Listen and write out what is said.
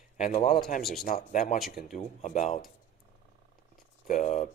And a lot of times there's not that much you can do about the